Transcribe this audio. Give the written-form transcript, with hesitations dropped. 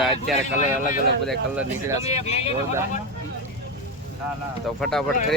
અત્યારે કલર અલગ અલગ બધા કલર નીકળ્યા છે, જોરદાર. તો ફટાફટ.